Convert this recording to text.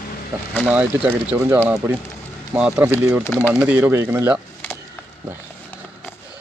നന്നായിട്ട് ചകിരിച്ചോറും ചാണകപ്പൊടിയും മാത്രം ഫില്ല് ചെയ്ത് കൊടുത്തിട്ടുണ്ട്. മണ്ണ് തീരെ ഉപയോഗിക്കുന്നില്ല.